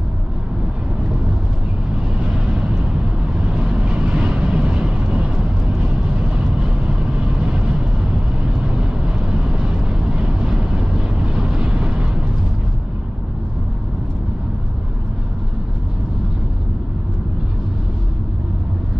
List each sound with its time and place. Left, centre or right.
2.1 s vehicle: centre